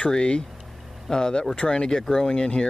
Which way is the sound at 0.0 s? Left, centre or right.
Left.